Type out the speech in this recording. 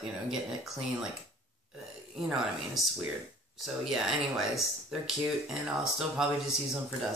You know, getting it clean, like, you know what I mean? It's weird. So yeah, anyways, they're cute, and I'll still probably just use them for dust.